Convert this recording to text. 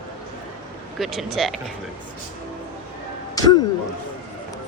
Guten Tag. Puh.